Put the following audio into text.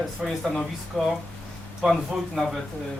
Swoje stanowisko. Pan wójt nawet.